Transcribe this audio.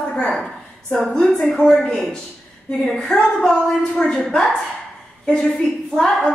The ground. So glutes and core engaged. You're going to curl the ball in towards your butt, get your feet flat on